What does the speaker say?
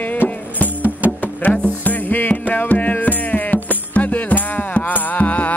රස්හීන වෙලේ හදලා.